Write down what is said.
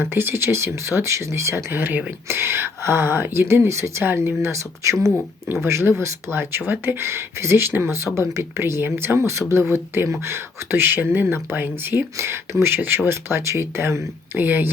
1760 гривень. Єдиний соціальний внесок, чому важливо сплачувати фізичним особам-підприємцям, особливо тим, хто ще не на пенсії, тому що якщо ви сплачуєте